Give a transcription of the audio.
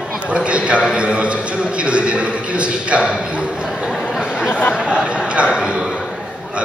¿Por qué el cambio? No? Yo no quiero dinero, lo que quiero es el cambio. El cambio.